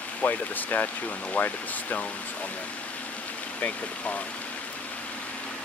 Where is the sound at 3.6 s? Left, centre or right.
Left.